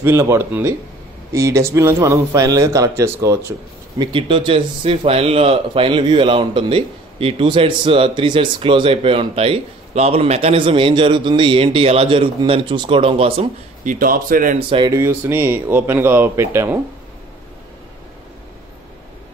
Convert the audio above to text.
డస్ట్బిన్లో పడుతుంది. ఈ డస్ట్బిన్ నుంచి మనం ఫైనల్గా కలెక్ట్ చేసుకోవచ్చు. మీ కిట్ వచ్చేసి ఫైనల్ వ్యూ ఎలా ఉంటుంది. ఈ 2 sides 3 sides close అయిపోయి ఉంటాయి. లోపల మెకానిజం ఏం జరుగుతుంది, ఏంటి, ఎలా జరుగుతుంది అని చూసుకోవడం కోసం ఈ top side and side వ్యూస్ని ఓపెన్గా పెట్టాము.